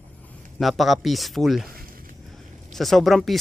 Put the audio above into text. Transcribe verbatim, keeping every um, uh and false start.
Napaka peaceful. Sa sobrang peaceful.